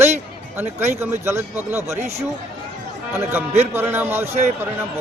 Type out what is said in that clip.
અને કંઈક અમે જલદ પગલાં ભરીશું અને ગંભીર પરિણામ આવશે, એ પરિણામ.